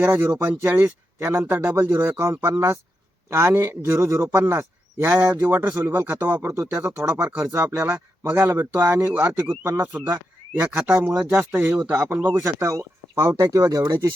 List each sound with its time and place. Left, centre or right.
0.0 s a man's voice: right
3.5 s a man's voice: right
6.8 s a man's voice: right
7.1 s speech: right
12.3 s a man's voice: right